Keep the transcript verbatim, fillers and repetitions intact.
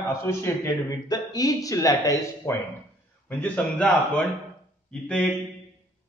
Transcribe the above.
Associated with the each lattice point. म्हणजे समजा आपण इथे एक.